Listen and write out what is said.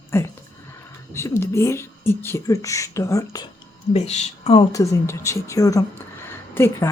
Evet. Şimdi 1, 2, 3, 4, 5, 6 zincir çekiyorum. Tekrar.